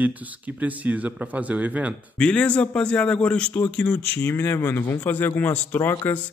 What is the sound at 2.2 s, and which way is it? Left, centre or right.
A man's voice, centre.